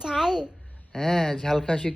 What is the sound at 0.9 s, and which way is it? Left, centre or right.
Speech, centre.